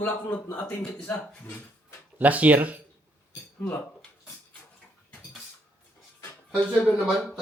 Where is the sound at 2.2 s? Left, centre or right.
Right.